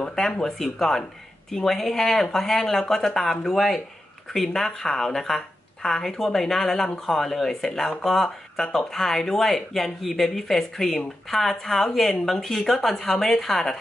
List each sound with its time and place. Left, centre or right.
0.1 s speech: centre